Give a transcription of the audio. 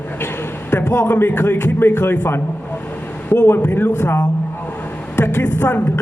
แต่พ่อก็ไม่เคยคิดไม่เคยฝัน ว่าวันเพ็ญลูกสาว จะคิดสั้นถึง